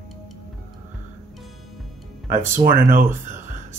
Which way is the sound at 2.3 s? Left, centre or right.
Centre.